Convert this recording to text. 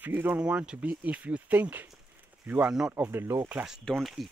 If you don't want to be, if you think you are not of the low class, don't eat.